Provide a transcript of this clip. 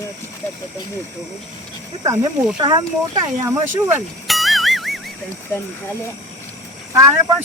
તો મોટો. એ તમે મોટા હા મોટા, એમાં શું વળી? સંસ્કાર નિકાલે. તારે પણ.